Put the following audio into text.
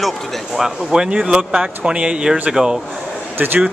Loop today. Wow. When you look back 28 years ago, did you